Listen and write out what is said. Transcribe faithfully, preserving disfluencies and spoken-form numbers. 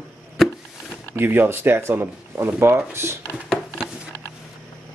Give you all the stats on the on the box.